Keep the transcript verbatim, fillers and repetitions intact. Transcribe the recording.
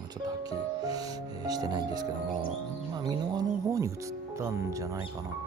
ちょっとはっきり、えー、してないんですけども、まあ、箕輪の方に移ったんじゃないかな。